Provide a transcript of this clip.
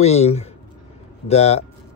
Queen that